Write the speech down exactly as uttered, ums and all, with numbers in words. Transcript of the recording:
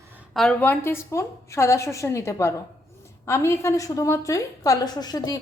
আর one teaspoon সাদা সর্ষে নিতে পারো। আমি এখানে শুধুমাত্রই কালো সর্ষে দিয়ে।